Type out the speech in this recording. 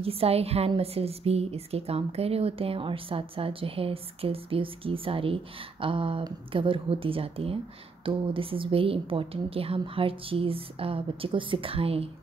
ये सारे hand muscles भी इसके काम कर रहे होते हैं और साथ साथ जो है स्किल्स भी उसकी सारी कवर होती जाती हैं। तो this is very important कि हम हर चीज़ बच्चे को सिखाएं।